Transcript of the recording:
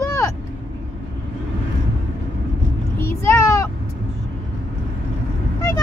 Look! Peace out.